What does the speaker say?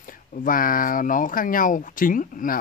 Và nó khác nhau chính là.